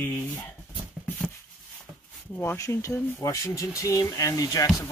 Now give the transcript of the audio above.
Washington team and the Jacksonville.